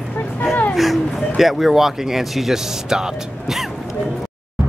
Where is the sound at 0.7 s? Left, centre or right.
Centre.